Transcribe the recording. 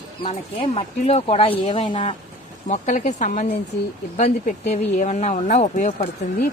మనకి మట్టిలో కూడా ఏవైనా మొక్కలకి సంబంధించి ఇబ్బంది పెట్టేవి ఏమన్నా ఉన్నా ఉపయోగపడుతుంది.